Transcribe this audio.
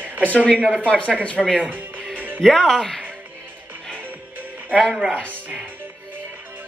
I still need another 5 seconds from you. Yeah. And rest.